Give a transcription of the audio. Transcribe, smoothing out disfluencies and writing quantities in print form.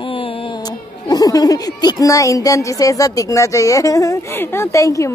दिखना इंडियन जैसे ऐसा दिखना चाहिए। Thank you.